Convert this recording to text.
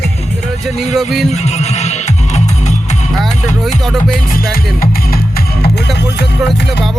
রয়েছে New Robin and Rohit auto paints Bandel. গোলটা পরিশোধ করেছিল বাবর।